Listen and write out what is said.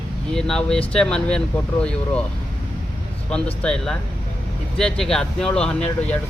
ಈ ನಾವು ಎಷ್ಟೇ ಮನವಿಯನ್ನು ಕೊಟ್ಟರು ಇವರು ಸ್ಪಂದಿಸ್ತಾ ಇಲ್ಲ. ಇತ್ತೀಚೆಗೆ 17/12.